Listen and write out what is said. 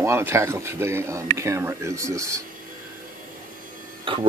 I want to tackle today on camera is this.